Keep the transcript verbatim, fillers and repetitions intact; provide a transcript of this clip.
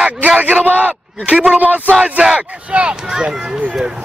You gotta get him up! You're keeping him on side, Zach! Zach's really good.